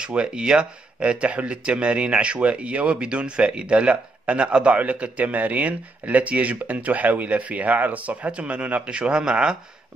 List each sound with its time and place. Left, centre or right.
0.0 s speech: centre